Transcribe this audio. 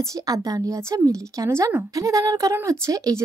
আর দাঁড়িয়ে আছে মিলি। কেন জানো? এখানে দাঁড়ানোর কারণ হচ্ছে এই যে।